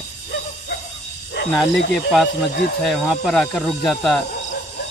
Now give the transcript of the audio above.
नाले के पास मस्जिद है, वहाँ पर आकर रुक जाता।